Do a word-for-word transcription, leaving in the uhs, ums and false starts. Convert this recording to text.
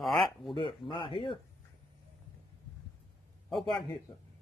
All right, we'll do it from right here. Hope I can hit something.